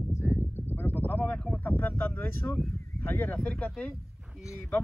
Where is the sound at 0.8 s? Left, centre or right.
Left.